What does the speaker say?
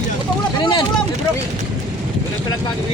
Ano yan? Bro.